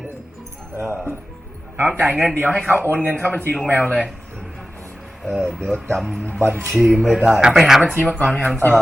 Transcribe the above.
เออ พร้อมจ่ายเงินเดี๋ยวให้เขาโอนเงินเข้าบัญชีลุงแมวเลย เออเดี๋ยวจำบัญชีไม่ได้ อ่ะไปหาบัญชีมาก่อนไปหาบัญชี